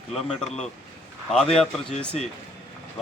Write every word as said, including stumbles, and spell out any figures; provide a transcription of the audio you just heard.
కిలోమీటర్లు పాదయాత్ర చేసి.